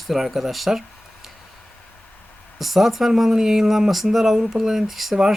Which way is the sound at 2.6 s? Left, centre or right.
Centre.